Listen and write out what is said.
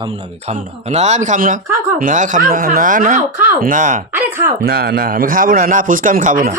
খাম না, আমি খাম না, না আমি খাম না। খাও খাও। না, খাম না, না না। খাও খাও। না। আরে খাও। না না, আমি খাবো না, না ফুচকা আমি খাবো না।